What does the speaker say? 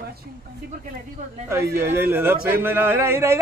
Sí, porque le digo. Ay, ay, ay, le da pena. Mira, mira, mira, mira.